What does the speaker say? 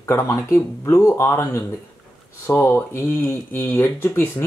ఇక్కడ మనకి blue orange ఉంది. సో ఈ ఎడ్జ్ పీస్ని